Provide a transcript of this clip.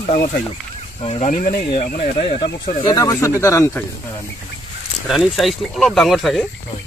ডাঙৰ চাইজত। ৰাণী মানে আপোনাৰ এটা বক্সত? এটা বক্সত এটা ৰাণী থাকে। ৰাণীৰ চাইজটো অলপ ডাঙৰ থাকে।